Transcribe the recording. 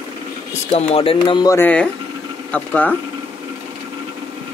इसका model number है आपका।